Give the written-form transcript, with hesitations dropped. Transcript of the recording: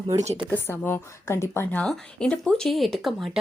முடிஞ்சதுக்கு சமம். கண்டிப்பா நான் இந்த பூஜையை எடுக்க மாட்டேன்.